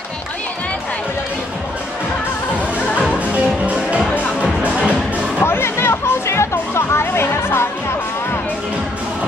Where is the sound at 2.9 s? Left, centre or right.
Left.